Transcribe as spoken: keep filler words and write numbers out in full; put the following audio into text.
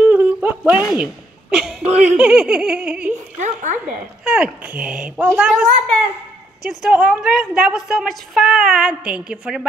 What, where are you? She's still under. Okay. Well, that She's still was under. She's still under. That was so much fun. Thank you for inviting.